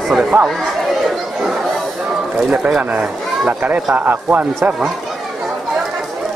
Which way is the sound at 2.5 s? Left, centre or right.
Centre.